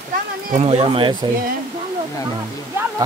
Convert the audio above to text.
¿Cómo llama ese ahí? No.